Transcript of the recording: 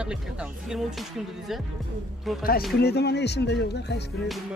Aniqlik kiritamiz. 23-kun dedingiz. To'y Qaysi kuni edi, mana esimda yo'qda, qaysi kuni edi.